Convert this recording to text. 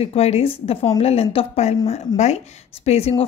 Required is the formula length of pile by spacing of.